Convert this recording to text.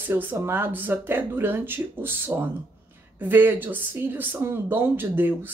Seus amados até durante o sono. Vede, os filhos são um dom de Deus.